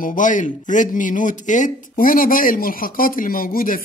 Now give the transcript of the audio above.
موبايل ريدمي نوت 8. وهنا باقي الملحقات اللي موجودة.